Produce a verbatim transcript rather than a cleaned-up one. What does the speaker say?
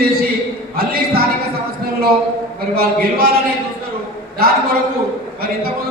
చేసి మళ్ళీ స్థానిక సంస్థల్లో మరి వాళ్ళు గెలవాలనే చూస్తారు. దాని కొరకు మరి ఇంతకుముందు.